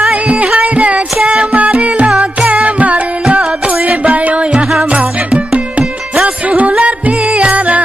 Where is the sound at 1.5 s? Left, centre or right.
Right.